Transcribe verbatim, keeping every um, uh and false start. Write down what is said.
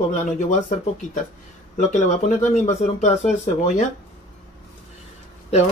Poblano. Yo voy a hacer poquitas. Lo que le voy a poner también va a ser un pedazo de cebolla. Le vamos